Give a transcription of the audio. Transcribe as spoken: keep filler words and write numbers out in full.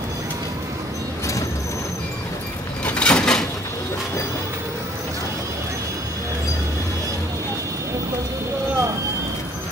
(no speech)